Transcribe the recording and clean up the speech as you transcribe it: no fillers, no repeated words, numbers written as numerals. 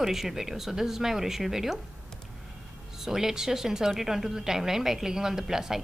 Original video. So this is my original video. So let's just insert it onto the timeline by clicking on the plus icon.